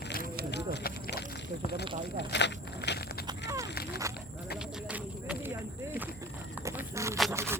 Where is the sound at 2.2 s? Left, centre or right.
Left.